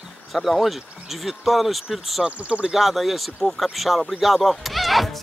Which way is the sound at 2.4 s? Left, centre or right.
Right.